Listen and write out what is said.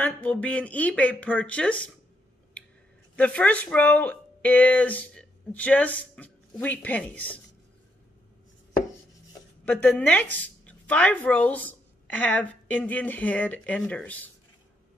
Will be an eBay purchase. The first row is just wheat pennies. But the next 5 rows have Indian head enders.